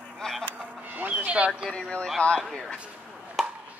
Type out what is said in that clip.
When does it start getting really hot here?